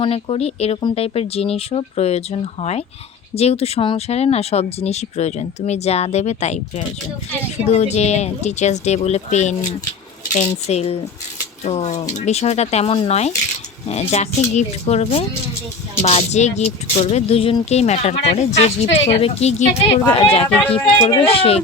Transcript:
মনে করি এরকম টাইপের জিনিসও প্রয়োজন হয়, যেহেতু সংসারে না সব জিনিসই প্রয়োজন, তুমি যা দেবে তাই প্রয়োজন। শুধু যে টিচার্স ডে বলে পেন পেন্সিল, তো বিষয়টা তেমন নয়। যাকে গিফট করবে বা যে গিফট করবে দুজনকেই ম্যাটার করে। যে গিফট করবে কি গিফট করবে, আর যাকে গিফট করবে সে।